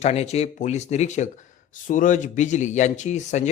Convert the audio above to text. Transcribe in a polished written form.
ठाण्याचे पोलीस निरीक्षक सूरज बिजली यांची संजय.